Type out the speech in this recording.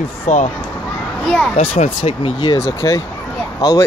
Too far. Yeah. That's gonna take me years, okay? Yeah. I'll wait.